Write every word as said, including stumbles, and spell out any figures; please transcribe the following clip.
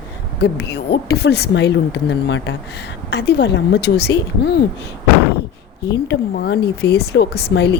ఒక beautiful smile ఉంటుందన్నమాట. అది వాళ్ళ అమ్మ చూసి, ఏంటమ్మా నీ ఫేస్లో ఒక స్మైల్.